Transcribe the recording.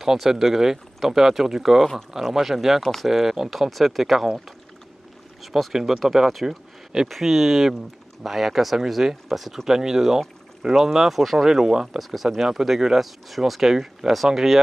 37 degrés, température du corps. Alors moi j'aime bien quand c'est entre 37 et 40. Je pense qu'il y a une bonne température. Et puis, il n'y a qu'à s'amuser, passer toute la nuit dedans. Le lendemain, il faut changer l'eau, hein, parce que ça devient un peu dégueulasse suivant ce qu'il y a eu. La sangria,